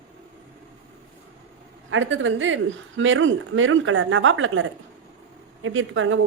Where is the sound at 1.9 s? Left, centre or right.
Right.